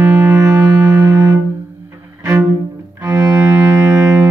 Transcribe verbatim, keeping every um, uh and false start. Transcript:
(no speech)